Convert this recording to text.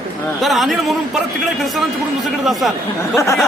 तर अनिल म्हणून परत तिकडे फिरसाल आणि तिकडून दुसरीकडे जासाल. फक्त.